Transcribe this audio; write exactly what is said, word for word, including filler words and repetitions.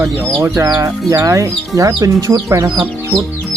เดี๋ยวจะย้ายย้ายเป็นชุดไปนะครับ ชุด